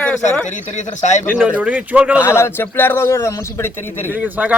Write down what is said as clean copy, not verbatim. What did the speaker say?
Sir, ತಿರುಗಿ ತಿರುಗಿ sir ಸಾಯ್ಬೇಕು. ನಿನ್ನ ಒಂದು ಹುಡುಗಿ ಚೋಳ್ಕೊಳ್ಳೋದು. ಚಪ್ಪಲಿ ಹರ್ದೋದ್ರು ಮುನ್ಸಿಪಾಲಿಟಿ ತಿರುಗಿ ತಿರುಗಿ. ತಿರುಗಿ ಸಾಕ.